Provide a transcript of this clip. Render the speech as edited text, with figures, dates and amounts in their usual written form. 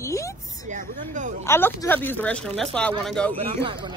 Eat? Yeah, we're gonna go. I love to just have to use the restroom. That's why I want to go eat.